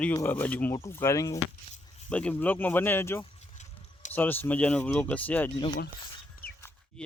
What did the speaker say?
આ બાજુ મોટું કારિંગું. બાકી બ્લોગમાં બને રહેજો, સરસ મજાનો બ્લોગ હશે આજનો પણ.